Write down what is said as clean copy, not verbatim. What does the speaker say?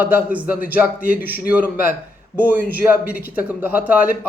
Da hızlanacak diye düşünüyorum ben. Bu oyuncuya bir iki takım daha talip.